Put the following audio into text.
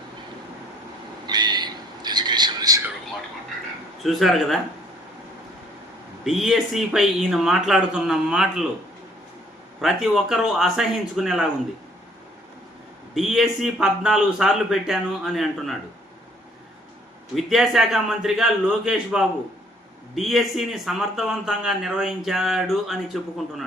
మీ education minister గారు ఒక మాట మాట్లాడారు. చూశారు కదా, డిఎస్సిపై ఈయన మాట్లాడుతున్న మాటలు ప్రతి ఒక్కరూ అసహించుకునేలా ఉంది. డిఎస్సి 14 సార్లు పెట్టాను అని అంటున్నాడు. విద్యాశాఖ మంత్రిగా లోకేష్ బాబు డిఎస్సిని సమర్థవంతంగా నిర్వహించాడు అని చెప్పుకుంటున్నాడు.